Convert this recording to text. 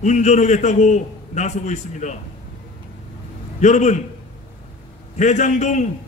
운전하겠다고 나서고 있습니다. 여러분, 대장동